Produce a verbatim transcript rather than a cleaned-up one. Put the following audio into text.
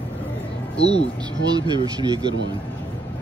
Ooh, toilet paper should be a good one.